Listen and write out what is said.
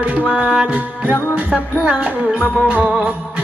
ริวารพร้อมสะพรั่งมามอบ